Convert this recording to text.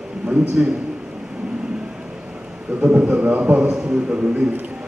మంచి పెద్ద పెద్ద వ్యాపారస్తులు ఇక్కడ నుండి.